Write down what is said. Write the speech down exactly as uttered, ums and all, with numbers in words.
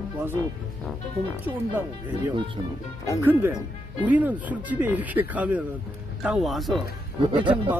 와서 보면 쫀다고 배려. 그렇죠. 근데 우리는 술집에 이렇게 가면은 딱 와서 일장.